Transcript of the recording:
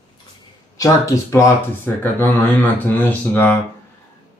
Čak isplati se kad ono imate nešto da.